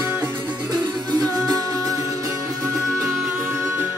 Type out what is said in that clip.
(no speech)